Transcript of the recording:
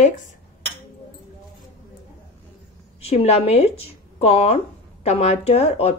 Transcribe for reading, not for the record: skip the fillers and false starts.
शिमला मिर्च, कॉर्न, टमाटर और।